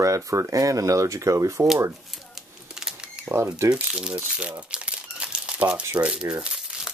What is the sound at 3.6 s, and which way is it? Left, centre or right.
Speech, right.